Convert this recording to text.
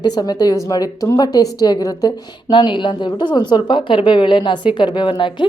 ಸಮೇತ ಯೂಸ್ ಮಾಡಿ ತುಂಬ ಟೇಸ್ಟಿಯಾಗಿರುತ್ತೆ. ನಾನು ಇಲ್ಲ ಅಂತ ಹೇಳ್ಬಿಟ್ಟು ಒಂದು ಸ್ವಲ್ಪ ಕರಿಬೇವು ಎಳೆನ, ಹಸಿ ಕರಿಬೇವನ್ನು ಹಾಕಿ.